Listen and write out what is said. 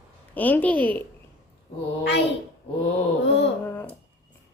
ఏంటి? ఓ. I. O.